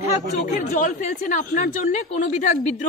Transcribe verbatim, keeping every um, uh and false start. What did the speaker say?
চোখের জল ফেলছেন আপনার জন্য, কোনো বিধায়ক বিদ্রোহ।